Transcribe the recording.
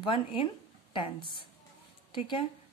1 in tens, ठीक है।